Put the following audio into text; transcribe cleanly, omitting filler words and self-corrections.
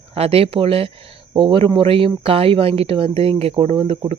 அதே போல் ஒவ்வொரு முறையும் காய் வாங்கிட்டு வந்து இங்கே கொண்டு வந்து.